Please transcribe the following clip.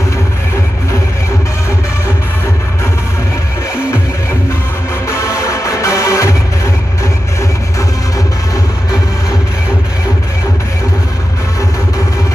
(no speech)